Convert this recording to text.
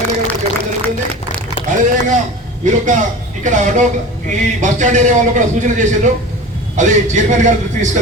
చెప్పడం జరుగుతుంది. అదేవిధంగా మీరు ఒక ఇక్కడ ఆటో ఈ bus stand area వాళ్ళు కూడా సూచన చేసిండ్రు, అది చైర్మన్ గారు దృష్టి.